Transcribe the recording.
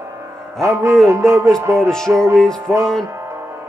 I'm real nervous, but it sure is fun.